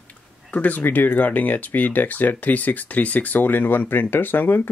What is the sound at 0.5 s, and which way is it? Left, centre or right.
Speech, left.